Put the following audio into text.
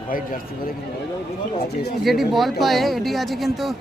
White jersey পরে কিন্তু যেটি বল পায়ে এটি আছে কিন্তু।